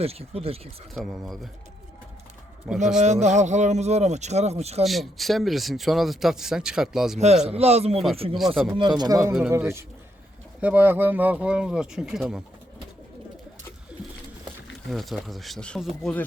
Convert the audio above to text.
Erkek, bu da erkek zaten. Tamam abi. Markası da Bunların ayağında var. halkalarımız var ama çıkarak mı çıkarmıyor mu? Sen bilirsin. Sonra da taktıysan çıkart, lazım olur sana. He, lazım oluyor çünkü Fark etmez. Tamam, bak bunları çıkaralım da tamam abi, önemli kardeş. Hep ayaklarında halkalarımız var çünkü. Tamam. Evet arkadaşlar. Boz.